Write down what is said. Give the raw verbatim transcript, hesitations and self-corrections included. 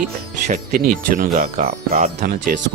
శక్తిని ఇచ్చునుగాక. ప్రార్థన చేసుకు.